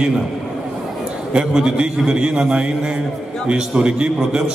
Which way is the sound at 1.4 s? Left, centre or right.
Centre.